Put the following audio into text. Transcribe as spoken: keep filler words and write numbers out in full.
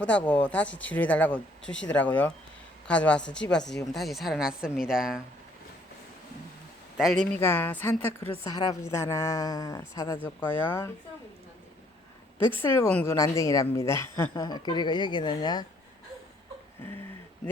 아프다고 다시 치료해달라고 주시더라고요. 가져와서 집에 와서 지금 다시 살아났습니다. 딸내미가 산타크로스 할아버지도 하나 사다 줬고요. 백설공주 난쟁이랍니다. 그리고 여기는요.